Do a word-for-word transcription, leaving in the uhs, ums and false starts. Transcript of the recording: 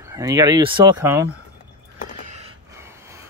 And you gotta use silicone.